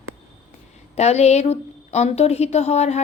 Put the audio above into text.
তাহলে এর অন্তর্হিত হওয়ার হার।